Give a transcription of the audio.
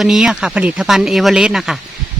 นี้อะค่ะ ผลิตภัณฑ์เอเวอเรสต์นะคะ